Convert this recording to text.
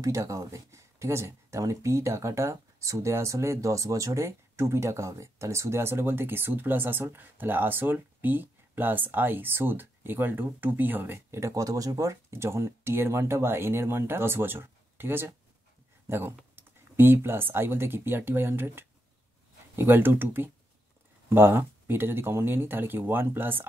P টাকা হবে, ঠিক আছে? তার মানে পি টাকাটা সুদে আসলে 10 বছরে 2 পি টাকা হবে। তাহলে সুদে আসলে বলতে কি? সুদ প্লাস আসল। তাহলে আসল P plus I সুদ equal to 2 P হবে। এটা কত বছর পর? যখন টি এর মানটা বা এন এর মানটা 10 বছর, ঠিক আছে? দেখো, P plus I বলতে কি? P R T by 100 equal to 2 P, বা পিটা যদি কমন নিয়ে নিই তাহলে কি ওয়ান প্লাস।